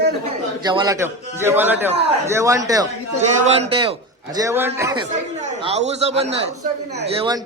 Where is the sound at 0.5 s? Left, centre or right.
Centre.